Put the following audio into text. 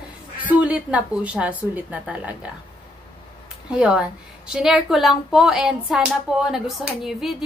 Sulit na po siya, sulit na talaga. Ayun, shinare ko lang po and sana po nagustuhan niyo yung video.